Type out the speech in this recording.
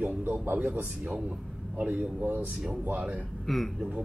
用到某一個時空，我哋用個時空掛咧，用個。